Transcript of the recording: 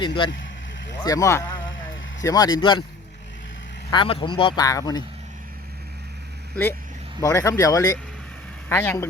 ดินด่วน เสี่ยหม้อ เสี่ยหม้อดินด่วน พามาถมบ่อปลาครับมื้อนี้ เละ บอกได้คำเดียวว่าเละ หายังเบิ่ง